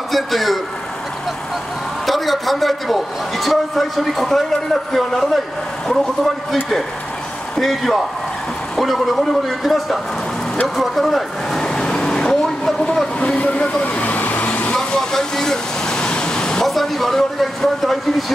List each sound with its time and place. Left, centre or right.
0.1 s a man's voice: centre
2.0 s a man's voice: centre
10.8 s vehicle: centre
13.2 s vehicle: left
14.8 s a sound: centre
16.6 s a man's voice: centre